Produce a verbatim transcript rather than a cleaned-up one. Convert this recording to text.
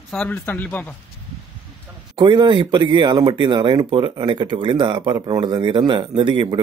Sir పిలుస్తాను, వెళ్ళిపోంపా. ಕೊಯ್ನಾ, ಹಿಪ್ಪರಗಿ, ಆಲಮಟ್ಟಿ, ನಾರಾಯಣಪುರ ಅಣೆಕಟ್ಟುಗಳಿಂದ ಅಪಾರ ಪ್ರಮಾಣದ ನೀರನ್ನು ನದಿಗೆ ಬಿಡುಗಡೆ.